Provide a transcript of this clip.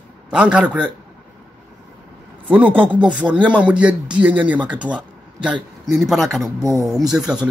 Na anka nokorɛ. Fo ne okwaku bɔfoɔ nneɛma a mode adi ɛnyɛ nneɛma ketewa. Gyae ne nipa no aka no bɔɔ wɔn sɛ firi asɔre.